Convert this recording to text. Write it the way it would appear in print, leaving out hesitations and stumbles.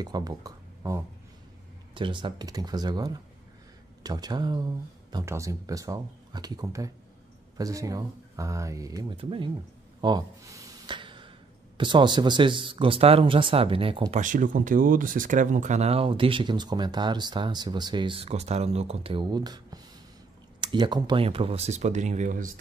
Com a boca. Ó. Você já sabe o que que tem que fazer agora? Tchau, tchau. Dá um tchauzinho pro pessoal. Aqui com o pé. Faz assim, ó. Aí, muito bem. Ó. Pessoal, se vocês gostaram, já sabem, né? Compartilha o conteúdo, se inscreve no canal, deixa aqui nos comentários, tá? Se vocês gostaram do conteúdo. E acompanha para vocês poderem ver o resultado.